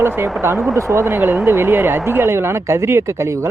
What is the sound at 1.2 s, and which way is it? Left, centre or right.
Speech, right.